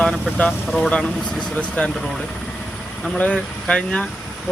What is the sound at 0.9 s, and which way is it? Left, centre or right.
Speech, centre.